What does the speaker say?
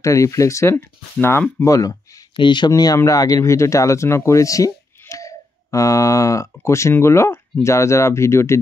একটা রিফ্লেক্সের নাম বলো। এইসব নিয়ে আমরা আগের ভিডিওতে আলোচনা করেছি কোশ্চেনগুলো। যারা যারা ভিডিওটি